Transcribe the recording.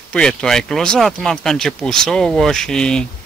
Puietul a eclozat, matca a început să ouă și